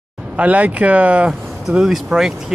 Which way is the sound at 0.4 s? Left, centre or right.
Centre.